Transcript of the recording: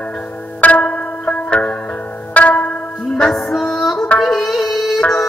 バス。